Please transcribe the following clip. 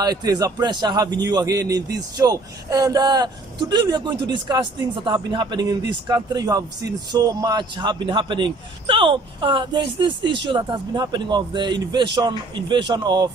It is a pleasure having you again in this show. And today we are going to discuss things that have been happening in this country. You have seen so much have been happening. Now, there is this issue that has been happening of the invasion of